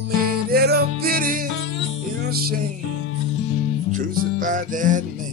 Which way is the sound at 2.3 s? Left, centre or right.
Right.